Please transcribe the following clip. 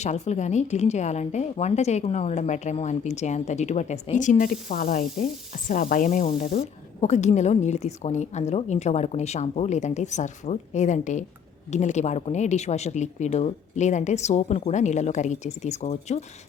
షెల్ఫ్లు కానీ క్లీన్ చేయాలంటే వంట చేయకుండా ఉండడం బెటర్ ఏమో అనిపించే అంత జిడ్డు పట్టేస్తాయి. ఈ చిన్న టిప్ ఫాలో అయితే అసలు ఆ భయమే ఉండదు. ఒక గిన్నెలో నీళ్ళు తీసుకొని అందులో ఇంట్లో వాడుకునే షాంపూ, లేదంటే సర్ఫ్, లేదంటే గిన్నెలకి వాడుకునే dish washer liquid, లేదంటే సోపును కూడా నీళ్ళలో కరిగిచ్చేసి తీసుకోవచ్చు.